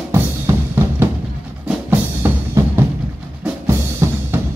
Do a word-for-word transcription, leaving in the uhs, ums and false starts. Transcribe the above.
(no speech)